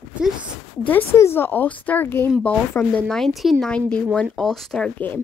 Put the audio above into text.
This is the All-Star Game ball from the 1991 All-Star Game.